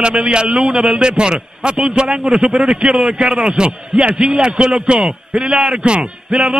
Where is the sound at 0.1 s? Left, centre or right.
Right.